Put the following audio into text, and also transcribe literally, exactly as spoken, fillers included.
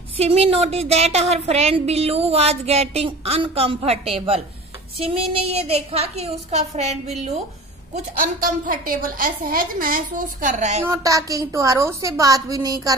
Simi noticed that her friend Billu was getting uncomfortable. Simi ने ये देखा कि उसका फ्रेंड बिल्लू कुछ अनकंफर्टेबल, असहज महसूस कर रहा है। Not talking to her, उससे बात भी नहीं कर।